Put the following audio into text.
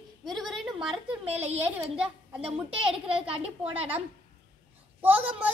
விறுவிறுன்னு மரத்தின் மேலே ஏறி வந்து அந்த முட்டையை எடுக்கிறதுக்காண்டி போனானாம். போகும்போது.